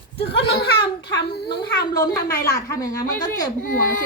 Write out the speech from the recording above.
ก็น้องทามทำน้องทามล้มทำไมล่ะทำอย่างนั้นมันก็เจ็บหัวสิ